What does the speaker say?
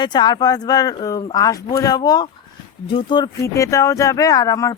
4-5 বার আসবো যাবো, জুতোর ফিতেটাও যাবে আর আমার।